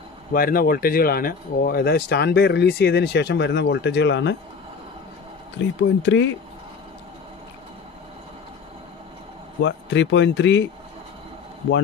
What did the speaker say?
വരുന്ന വോൾട്ടേജുകളാണ്. അതായത് stand by release ചെയ്തതിന് ശേഷം വരുന്ന വോൾട്ടേജുകളാണ് 3.3, 3.3, 1.